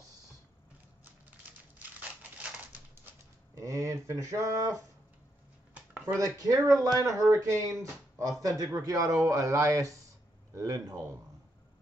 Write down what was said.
And finish off for the Carolina Hurricanes, authentic rookie auto, Elias Lindholm.